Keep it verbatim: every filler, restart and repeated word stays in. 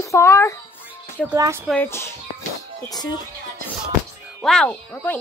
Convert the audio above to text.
Far the glass bridge. Let's see. Wow, we're going.